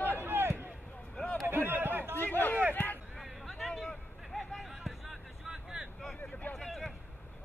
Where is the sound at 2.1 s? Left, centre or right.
Left.